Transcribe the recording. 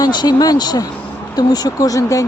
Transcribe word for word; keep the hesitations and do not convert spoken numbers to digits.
Менше і менше, тому що кожен день.